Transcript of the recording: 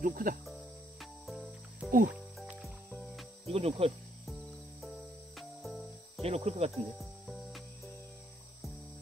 좀 크다. 오! 이건 좀 커요. 제일 클 것 같은데.